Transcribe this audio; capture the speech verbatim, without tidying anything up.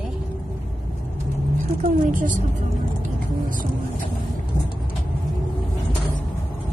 How can we just have a ridiculous one?